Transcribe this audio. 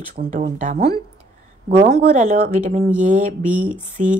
ఉంటాము. గోంగూరలో vitamin A, B, C.